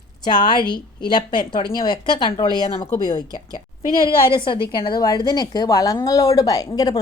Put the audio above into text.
ചാഴി, ഇലപ്പൻ തുടങ്ങിയവയൊക്കെ കൺട്രോൾ ചെയ്യാൻ നമുക്ക് ഉപയോഗിക്കാം. പിന്നെ ഒരു കാര്യം ശ്രദ്ധിക്കേണ്ടത്, വഴുതനക്ക് വളങ്ങളോട് ഭയങ്കര